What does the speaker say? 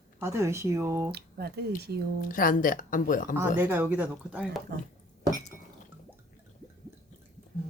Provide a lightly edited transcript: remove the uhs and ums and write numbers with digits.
받으시오. 받으시오. 잘 안 돼. 안 보여. 안 보여. 아, 내가 여기다 놓고 딸. 어.